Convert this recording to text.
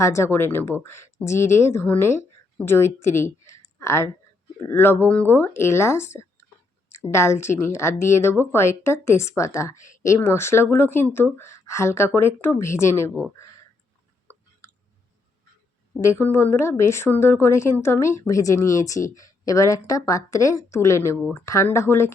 ভাজা করে নেব। জিরে, ধনে, জয়িত্রী আর লবঙ্গ, এলাচ, ডালচিনি আর দিয়ে দেবো কয়েকটা তেজপাতা। এই মশলাগুলো কিন্তু হালকা করে একটু ভেজে নেব। দেখুন বন্ধুরা, বেশ সুন্দর করে কিন্তু আমি ভেজে নিয়েছি। এবার একটা পাত্রে তুলে নেব। ঠান্ডা হলে।